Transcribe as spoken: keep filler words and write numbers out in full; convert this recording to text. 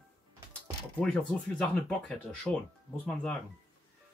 Obwohl ich auf so viele Sachen Bock hätte, schon, muss man sagen.